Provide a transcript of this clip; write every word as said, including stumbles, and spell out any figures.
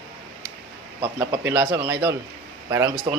Pop na pop yung lasa mga idol. Parang gusto ko.